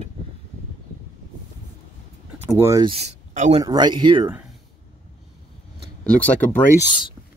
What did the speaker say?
Was I went right here. It looks like a brace.